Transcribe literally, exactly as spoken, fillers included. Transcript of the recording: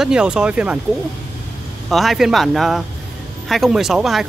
Rất nhiều so với phiên bản cũ. Ở hai phiên bản hai không một sáu và hai.